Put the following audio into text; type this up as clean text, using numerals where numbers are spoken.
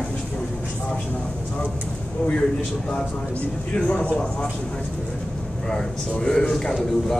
For you, this option offense? What were your initial thoughts on it? You didn't run a whole lot of option in high school, right? Right. So it was kind of new, but